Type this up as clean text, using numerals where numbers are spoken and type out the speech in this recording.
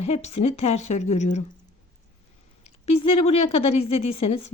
Hepsini ters örgü örüyorum. Bizleri buraya kadar izlediyseniz.